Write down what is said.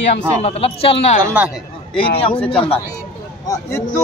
नियम से मतलब चलना है, यही नियम से चलना है।